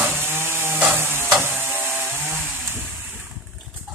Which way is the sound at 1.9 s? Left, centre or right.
Right.